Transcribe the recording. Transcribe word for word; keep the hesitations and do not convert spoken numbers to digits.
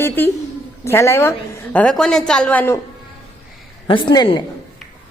હતી, ખ્યાલ આવ્યો? હવે કોને ચાલવાનું? હસનેનને.